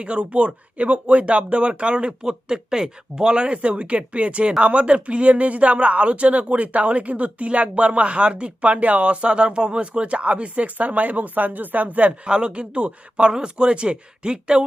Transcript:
উপর এবং ওই দাবদাবার কারণে প্রত্যেকটাই বলার এসে উইকেট পেয়েছেন। আমাদের প্লেয়ার নিয়ে যদি আমরা আলোচনা করি তাহলে কিন্তু তিলক ভার্মা, হার্দিক পান্ডিয়া অসাধারণ পারফরমেন্স করেছে, অভিষেক শর্মা এবং সঞ্জু স্যামসন ভালো কিন্তু পারফরমেন্স করেছে। ঠিকঠাক।